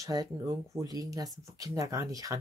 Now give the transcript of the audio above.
Schalten irgendwo liegen lassen, wo Kinder gar nicht ran.